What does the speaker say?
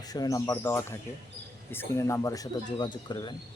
সবসময় নাম্বার দেওয়া থাকে, স্ক্রিনের নাম্বারের সাথে যোগাযোগ করবেন।